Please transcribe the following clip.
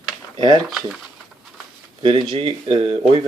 Eğer ki vereceği oy.